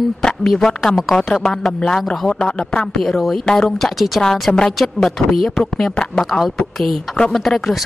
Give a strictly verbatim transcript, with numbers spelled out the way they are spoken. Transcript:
ប្រាក់បៀវត្សកម្មករត្រូវបានដំឡើងរហូតដល់ដប់ប្រាំភាគរយ ដែលរោងចក្រជាច្រើនសម្រេចចិត្តបិទទ្វារ ព្រោះគ្មានប្រាក់បើកឲ្យពួកគេ។ រដ្ឋមន្ត្រីក្រសួង។